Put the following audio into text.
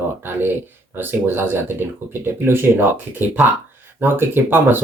ဒါလည်း စိတ်ဝင်စားစရာသတင်းတစ်ခုဖြစ်တယ်။ ပြီးလို့ရှိရင်တော့ KK Park နော်၊ KK Park မှာဆို